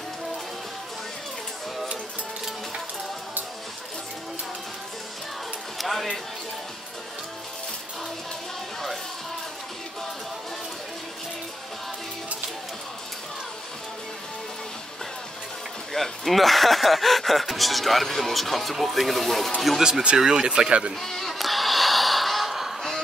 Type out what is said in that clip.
Got it. All right. I got it. No. This has got to be the most comfortable thing in the world. Feel this material, it's like heaven.